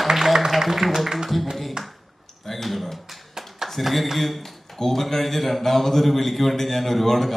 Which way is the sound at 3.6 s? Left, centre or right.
Centre.